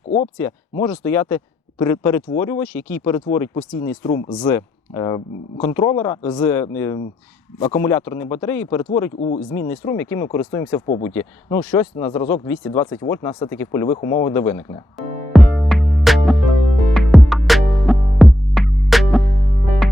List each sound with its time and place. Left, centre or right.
0.3 s speech: centre
16.9 s music: centre